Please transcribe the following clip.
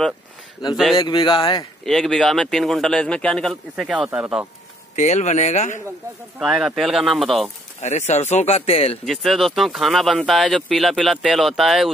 Lump sum 1 बीघा है। 1 बीघा में 3 quintal है। इसमें क्या निकल, इससे क्या होता है बताओ? तेल बनेगा। काहे का तेल का नाम बताओ। अरे सरसों का तेल, जिससे दोस्तों खाना बनता है, जो पीला पीला तेल होता है।